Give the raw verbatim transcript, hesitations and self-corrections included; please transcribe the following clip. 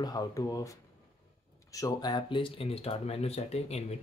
How to off show app list in start menu setting in Windows.